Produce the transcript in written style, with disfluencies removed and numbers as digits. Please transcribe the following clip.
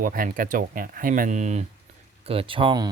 แผ่นกระจกเนี่ยให้มัน เกิดช่อง